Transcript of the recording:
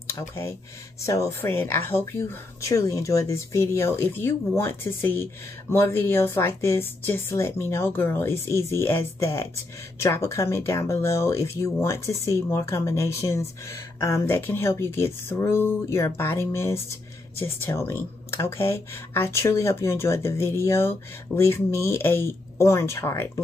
Okay, so friend, I hope you truly enjoyed this video. If you want to see more videos like this, just let me know, girl. It's easy as that. Drop a comment down below if you want to see more combinations that can help you get through your body mist. Just tell me, okay? I truly hope you enjoyed the video. Leave me a orange heart.